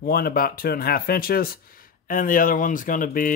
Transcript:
One about 2.5 inches, and the other one's going to be